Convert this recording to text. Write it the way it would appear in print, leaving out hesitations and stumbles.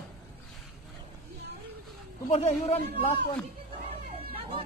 Super, you run last one.